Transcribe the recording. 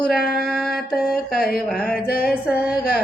काय वाजस.